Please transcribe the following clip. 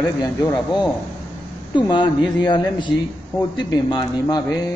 လည်းပြန်ပြောတာပေါ့။ သူ့မှာနေစရာလည်းမရှိ၊ ဟိုသစ်ပင်မှာနေမှပဲ။